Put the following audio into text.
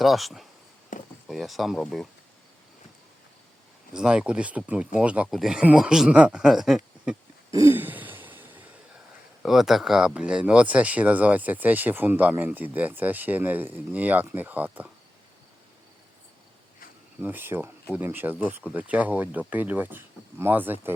Страшно, бо я сам робив. Знаю, куди ступнуть можна, куди не можна. Отака, блядь. Ну оце ще називається, це ще фундамент іде, це ще ніяк не хата. Ну все, будемо зараз доску дотягувати, допилювати, мазати.